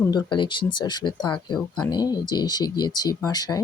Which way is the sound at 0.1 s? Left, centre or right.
Left.